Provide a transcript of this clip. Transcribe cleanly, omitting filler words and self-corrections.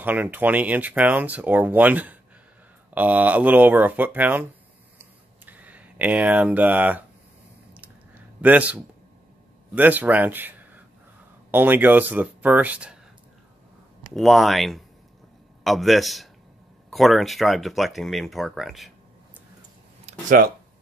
120 inch-pounds, or a little over a foot-pound. And this wrench only goes to the first line of this 1/4 inch drive deflecting beam torque wrench. So